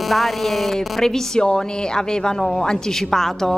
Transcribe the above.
Varie previsioni avevano anticipato.